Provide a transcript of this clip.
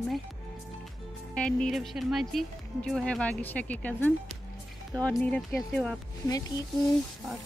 मैं नीरव शर्मा जी जो है वागीशा के कज़न। तो और नीरव कैसे हो आप? मैं ठीक हूँ। और